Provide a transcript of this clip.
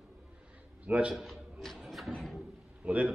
Значит, вот это.